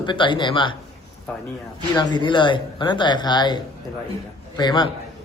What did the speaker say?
ไปต่อยที่ไหนมา ต่อยนี่ครับ ที่รังสิตนี่เลยวันนั้นต่อยกับใคร เป็นร้อยเอกครับ เปย์มั่ง